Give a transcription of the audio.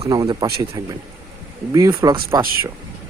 আমাদের পাশেই থাকবেন। বিফ্লক্স 500।